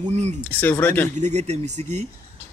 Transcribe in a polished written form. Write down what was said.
Mingi. C'est vrai que. Mbi gi lege titene mbi sigi.